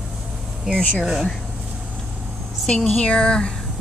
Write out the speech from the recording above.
Here's your thing here.